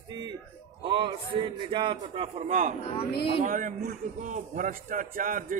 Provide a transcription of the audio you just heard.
और से निजात अता फरमा। हमारे मुल्क को भ्रष्टाचार।